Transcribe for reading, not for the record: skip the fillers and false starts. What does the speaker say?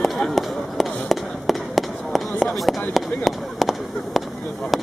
Sonst habe ich kalte Finger.